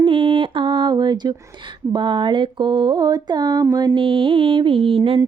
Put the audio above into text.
આવજો. બાળકો, તમને વિનંતી.